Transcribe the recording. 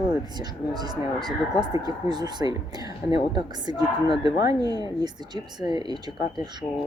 Молитися, щоб воно здійснилося, докласти якихось зусиль, а не отак сидіти на дивані, їсти чіпси і чекати, що